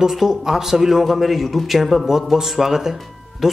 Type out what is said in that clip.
दोस्तों, आप सभी लोगों का मेरे YouTube channel पर बहुत बहुत स्वागत है।